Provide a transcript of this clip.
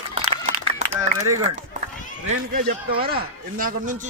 Very good. Renuka చెప్తావారా? ఇందాక నుంచి.